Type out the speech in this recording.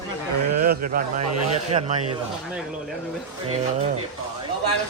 เออขึ้นบ้านใหม่เฮ็ดเฮือนใหม่ซั่น ไม่ก็โลแล้วอยู่ เออ ต่อไปมัน